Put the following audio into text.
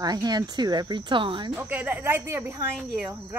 I hand to every time. Okay, right there behind you.